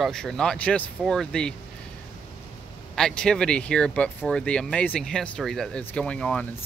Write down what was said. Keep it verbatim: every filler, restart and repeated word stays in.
Not just for the activity here, but for the amazing history that is going on.